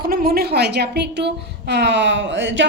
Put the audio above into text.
কখনো মনে হয় যে আপনি একটু।